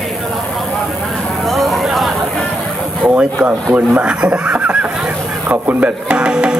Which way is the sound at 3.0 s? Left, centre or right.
Right.